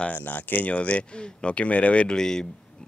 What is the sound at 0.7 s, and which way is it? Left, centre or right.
Speech, left.